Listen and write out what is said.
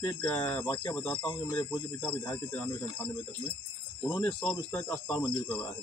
एक वाक्य बताता हूँ कि मेरे पूज्य पिता विधायक के 93 से 98 तक में उन्होंने 100 बिस्तर का अस्पताल मंजूर करवाया था।